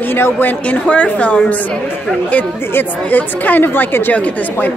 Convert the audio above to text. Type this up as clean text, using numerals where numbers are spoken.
You know, when in horror films, it's kind of like a joke at this point.